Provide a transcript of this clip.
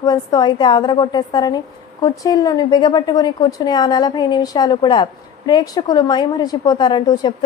తో అయితే అదరగొట్టేస్తారని, కుర్చీలను బిగబట్టుకుని కూర్చునే ఆ 40 నిమిషాలు కూడా ప్రేక్షకులు మైమరిచిపోతారంటూ చెప్తున్నారు.